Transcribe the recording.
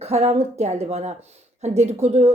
Karanlık geldi bana. Hani dedikodu.